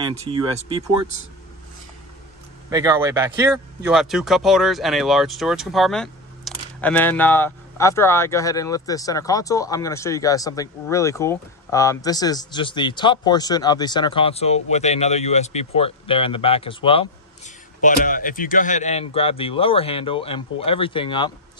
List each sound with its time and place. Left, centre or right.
0.1 s speech: centre
2.7 s speech: centre